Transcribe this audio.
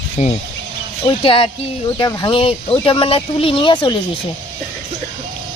ওইটা আর কি, ওইটা ভাঙে, ওইটা মানে তুলি নিয়ে চলে গেছে।